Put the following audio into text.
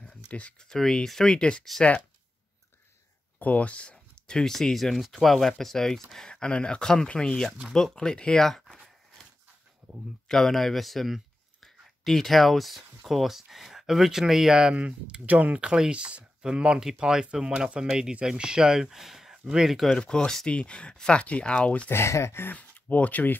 Disc 3, 3 disc set. Of course, 2 seasons, 12 episodes, and an accompanying booklet here, going over some details. Of course, originally John Cleese from Monty Python went off and made his own show. Really good, of course, the fatty owls there, watery.